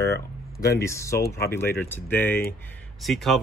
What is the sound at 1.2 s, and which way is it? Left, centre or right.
Speech, left.